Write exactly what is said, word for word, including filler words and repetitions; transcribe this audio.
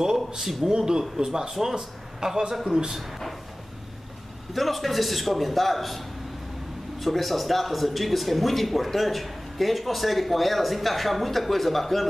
Segundo os maçons, a Rosa Cruz. Então nós temos esses comentários sobre essas datas antigas, que é muito importante, que a gente consegue com elas encaixar muita coisa bacana.